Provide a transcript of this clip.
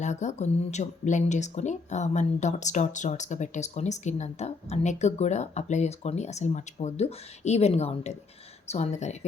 అలాగా కొంచెం బ్లెండ్ చేసుకొని మనం డాట్స్ డాట్స్ డాట్స్గా పెట్టేసుకొని స్కిన్ అంతా నెక్కి కూడా అప్లై చేసుకోండి, అసలు మర్చిపోవద్దు, ఈవెన్గా ఉంటుంది. సో అందుకని.